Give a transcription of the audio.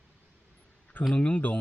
ผึ้งนกยูงดง